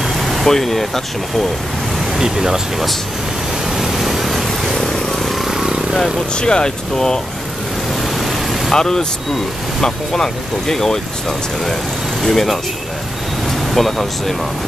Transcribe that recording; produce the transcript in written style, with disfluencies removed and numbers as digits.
こういうふうにね、タクシーもこうピーピー鳴らしてきます。こっちが行くとアルスブー、まあここなんか結構ゲイが多いって言ってたんですけどね、有名なんですよね。こんな感じで今。